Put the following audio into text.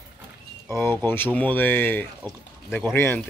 O consumo de corriente.